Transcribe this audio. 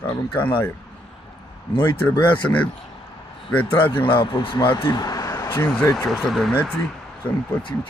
Arunca în aer. Noi trebuia să ne retragem la aproximativ 50-100 de metri, să nu pățim.